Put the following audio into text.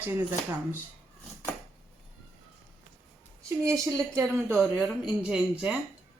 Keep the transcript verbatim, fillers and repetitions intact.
Tercihinize kalmış. Şimdi yeşilliklerimi doğruyorum ince ince.